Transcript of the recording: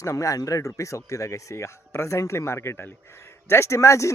ನಮಗೆ ₹100 ಹೋಗ್ತಿದೆ ಗೈಸ್ ಈಗ ಪ್ರೆಸೆಂಟ್ಲಿ ಮಾರ್ಕೆಟಲ್ಲಿ. Just imagine.